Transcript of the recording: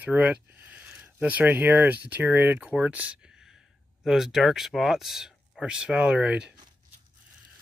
Through it. This right here is deteriorated quartz. Those dark spots are sphalerite.